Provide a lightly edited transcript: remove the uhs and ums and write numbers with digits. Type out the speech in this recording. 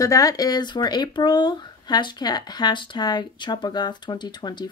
So that is for April, hashtag Tropigoth 2024.